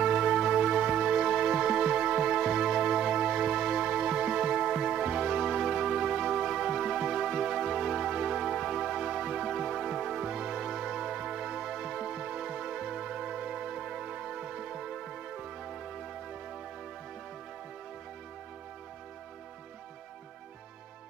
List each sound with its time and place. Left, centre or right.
0.0 s music: centre
1.3 s music: centre
1.7 s music: centre
2.2 s music: centre
10.1 s music: centre
12.2 s music: centre
14.1 s music: centre